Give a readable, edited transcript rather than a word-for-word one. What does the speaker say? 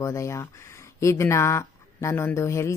ಶುಭೋದಯ. ಈ ದಿನ ನಾನೊಂದು ಹೆಲ್ದಿ.